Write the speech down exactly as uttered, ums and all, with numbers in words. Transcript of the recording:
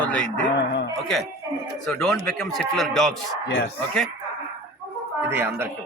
అయింది. Okay, so don't become secular dogs. Yes. Okay, ఇది అందరికి.